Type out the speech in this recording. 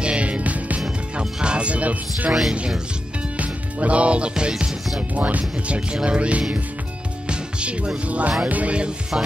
Game, a composite of strangers, with all the faces of one particular Eve. She was lively and funny.